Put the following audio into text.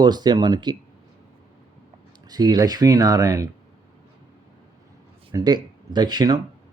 వస్తే మనకి శ్రీ లక్ష్మీనారాయణులు అంటే దక్షిణం.